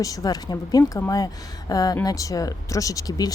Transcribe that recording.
Що верхня бобінка має наче трошечки більше.